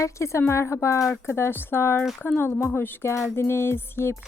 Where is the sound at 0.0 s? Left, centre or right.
Left.